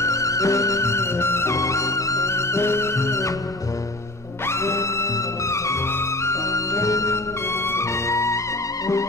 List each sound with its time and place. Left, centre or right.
0.0 s music: left
4.5 s music: left
6.2 s music: left